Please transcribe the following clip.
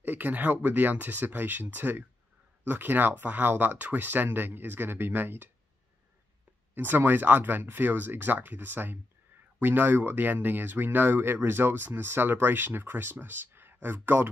It can help with the anticipation too, looking out for how that twist ending is going to be made. In some ways, Advent feels exactly the same. We know what the ending is. We know it results in the celebration of Christmas, of God.